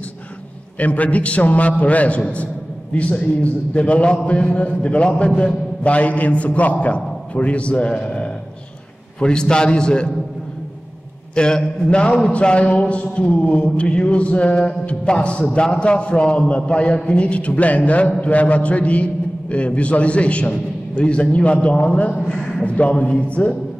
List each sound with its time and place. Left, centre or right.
0.7 s a man's voice: left
8.0 s a sound: centre
9.2 s a man's voice: centre
11.3 s a man's voice: centre
22.3 s a man's voice: centre
22.7 s a man's voice: left